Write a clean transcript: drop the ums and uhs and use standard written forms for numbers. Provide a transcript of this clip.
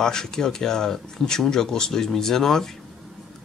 Aqui, ó, que é a 21 de agosto de 2019.